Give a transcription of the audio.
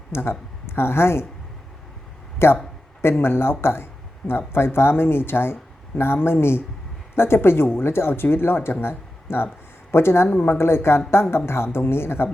นะครับ หาให้ กลับเป็นเหมือนเล้าไก่นะครับไฟฟ้าไม่มีใช้น้ำไม่มี แล้วจะไปอยู่แล้วจะเอาชีวิตรอดยังไงนะครับ เพราะฉะนั้นมันก็เลยการตั้งคำถามตรงนี้นะครับ